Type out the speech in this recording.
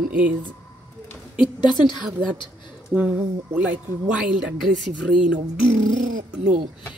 Is it doesn't have that like wild aggressive rain of no.